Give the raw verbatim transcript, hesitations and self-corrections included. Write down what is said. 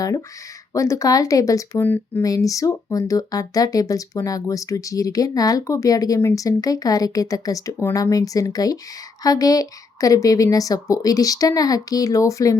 ಒಂದು ಕಾಲು table spoon ಮೆಣಸು, ಒಂದು ಅರ್ಧ ಟೇಬಲ್ ಸ್ಪೂನ್ ಆಗುವಷ್ಟು ಜೀರಿಗೆ, ನಾಲ್ಕು ಬ್ಯಾಡಿಗೆ ಮೆಣಸಿನ್ಕಾಯಿ, ಖಾರಕ್ಕೆ ತಕ್ಕಷ್ಟು ಒಣ ಮೆಣಸಿನ್ಕಾಯಿ, ಹಾಗೆ ಕರಿಬೇವಿನ ಸೊಪ್ಪು, ಇದಿಷ್ಟನ್ನು ಹಾಕಿ ಲೋ ಫ್ಲೇಮ್.